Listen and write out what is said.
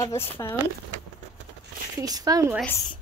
Love his phone. He's phoneless.